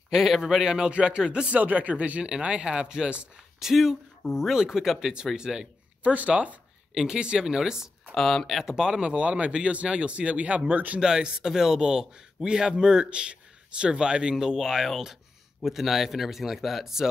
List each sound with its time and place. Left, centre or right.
0.1 s speech: centre
1.5 s speech: right
3.5 s speech: centre
6.0 s speech: right
6.9 s speech: centre
8.2 s speech: centre
9.1 s speech: right
10.7 s speech: right
11.0 s speech: centre